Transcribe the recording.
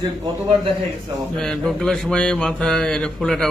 যে গতবার দেখা গেছিলাম আপনাকে। ঢোক গেলার সময় মাথায় এটা ফুলাটা।